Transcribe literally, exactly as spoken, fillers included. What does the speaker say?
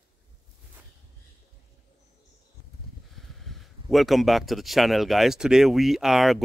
Welcome back to the channel, guys. Today we are